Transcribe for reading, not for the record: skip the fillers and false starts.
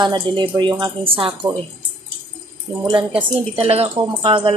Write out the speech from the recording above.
Na-deliver yung aking sako eh. Umulan kasi, hindi talaga ako makagalaw.